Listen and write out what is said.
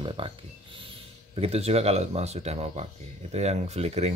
Sampai pagi. Begitu juga kalau sudah mau pagi, itu yang flickering.